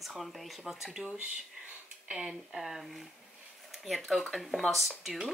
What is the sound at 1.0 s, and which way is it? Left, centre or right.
Speech, right.